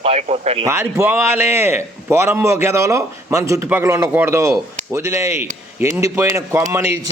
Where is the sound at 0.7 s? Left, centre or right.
Centre.